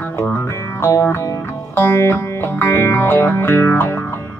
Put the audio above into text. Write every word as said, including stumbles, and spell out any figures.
(no speech)